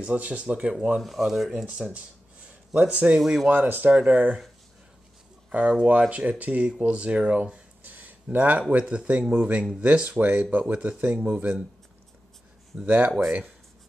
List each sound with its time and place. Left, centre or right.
0.0 s speech: right
1.0 s speech: centre
2.7 s speech: right
3.4 s speech: right
3.9 s speech: right
5.5 s speech: right
8.8 s speech: right
12.8 s speech: right